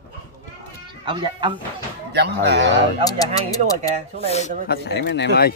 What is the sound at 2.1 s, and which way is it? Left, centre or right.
Speech, right.